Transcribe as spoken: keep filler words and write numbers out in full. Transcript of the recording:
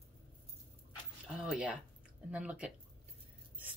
Oh yeah. And then look at